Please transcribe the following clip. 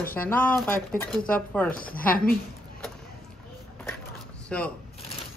Off. I picked this up for Sammy. So.